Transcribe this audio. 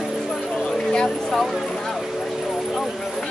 Yeah, we saw one come out. Oh, really?